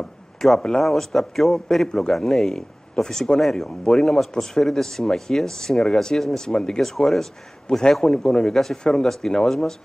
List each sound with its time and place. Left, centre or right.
0.0 s a sound: centre
0.8 s a man's voice: centre
1.9 s speech: centre
2.1 s a man's voice: centre